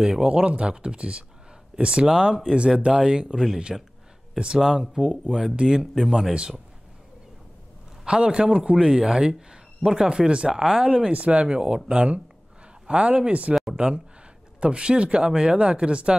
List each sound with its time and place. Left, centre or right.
0.3 s speech: right
2.9 s speech: centre
3.7 s speech: centre
4.7 s speech: centre
8.0 s speech: right
11.1 s speech: right
11.4 s speech: right
13.7 s speech: right